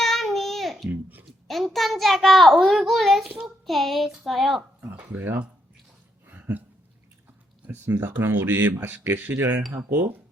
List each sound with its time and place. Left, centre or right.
0.0 s babbling: centre
1.5 s child singing: centre
3.4 s a child's voice: centre
4.8 s a sound: right
7.7 s speech: right